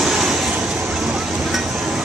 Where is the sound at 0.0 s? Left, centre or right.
Centre.